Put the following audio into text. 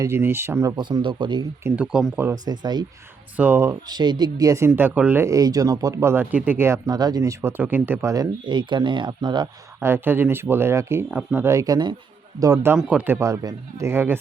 জিনিস আমরা পছন্দ করি, কিন্তু কম খরচে চাই। সো সেই দিক দিয়ে চিন্তা করলে এই জনপথ বাজারটি থেকে আপনারা জিনিসপত্র কিনতে পারেন। এইখানে আপনারা আরেকটা জিনিস বলে রাখি, আপনারা এখানে দরদাম করতে পারবেন। দেখা গেছে।